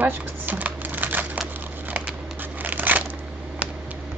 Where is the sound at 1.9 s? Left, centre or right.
Right.